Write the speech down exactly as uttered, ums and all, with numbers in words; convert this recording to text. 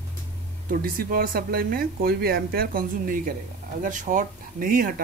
तो DC power supply में कोई भी एम्पेयर कंज्यूम नहीं करेगा। अगर शॉर्ट नहीं हटा।